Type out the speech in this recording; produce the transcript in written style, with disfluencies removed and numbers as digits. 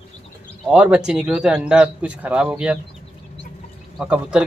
और बच्चे निकले तो अंडा कुछ ख़राब हो गया। और कबूतर।